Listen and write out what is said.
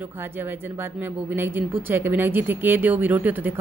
खा जावे। जण बाद में वो विनायक जी ने पूछे कि विनायक जी थे के दियो भी रोटियों तो थे।